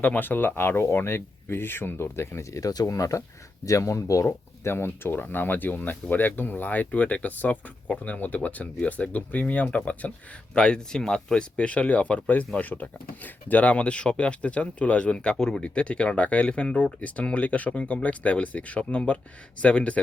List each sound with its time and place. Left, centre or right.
0.0 s speech: left
2.6 s speech: left
4.3 s speech: left